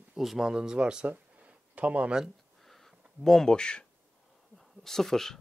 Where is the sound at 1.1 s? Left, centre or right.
Right.